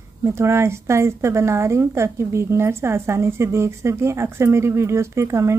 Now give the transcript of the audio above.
मैं थोड़ा आहिस्ता आहिस्ता बना रही हूँ ताकि बिगनर्स आसानी से देख सकें। अक्सर मेरी वीडियोस पे कमेंट।